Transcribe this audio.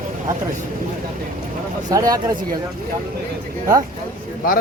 1100, 1150 घ्या. हा. 12.